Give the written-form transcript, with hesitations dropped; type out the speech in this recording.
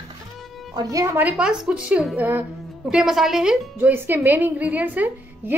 और ये हमारे पास कुछ कुटे मसाले हैं जो इसके मेन इंग्रेडिएंट्स हैं। ये